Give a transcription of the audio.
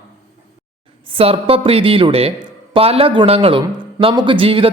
സർപ്പപ്രീതിയിലൂടെ പല ഗുണങ്ങളും നമുക്ക് ജീവിതത്തിൽ.